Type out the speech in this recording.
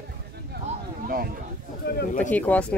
Такий класний.